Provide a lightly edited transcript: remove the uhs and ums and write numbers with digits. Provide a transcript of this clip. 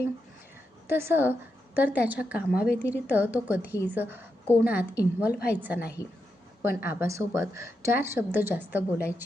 तसं तर त्याच्या कामाव्यतिरिक्त तो कधीच कोणात इन्व्हॉल्व व्हायचा नाही, पण आबासोबत चार शब्द जास्त बोलायची.